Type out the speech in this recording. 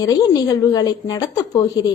நிறைய நிகழ்வுகளை நடத்தப் போகிறேன்.